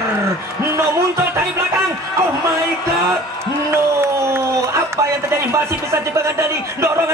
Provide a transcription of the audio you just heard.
No, muncul dari belakang. Oh my God, no, apa yang terjadi? Masih bisa dipengendali dorongan.